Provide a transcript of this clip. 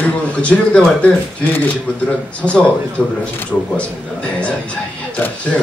그리고 그 질의응답할 땐 뒤에 계신 분들은 서서 인터뷰를 하시면 좋을 것 같습니다. 네, 사이사이에. 자, 진행.